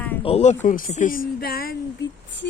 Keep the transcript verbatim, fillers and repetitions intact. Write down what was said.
Allah korusun kız. Ben bittim.